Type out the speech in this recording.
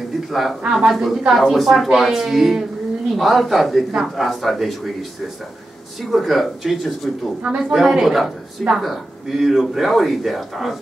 Gândit la, V-ați gândit că ar fi o situație alta decât asta de aici cu x astea. Sigur că ceea ce spui tu, Am mers mai repede. Dată. Sigur că da. Eu preiau ideea ta.